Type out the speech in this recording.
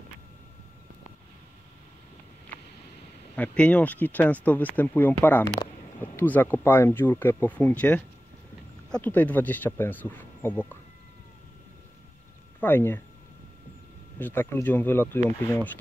A pieniążki często występują parami. O, tu zakopałem dziurkę po funcie, a tutaj 20 pensów obok. Fajnie, że tak ludziom wylatują pieniążki.